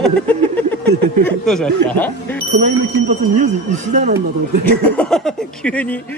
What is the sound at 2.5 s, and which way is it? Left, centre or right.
Speech, right.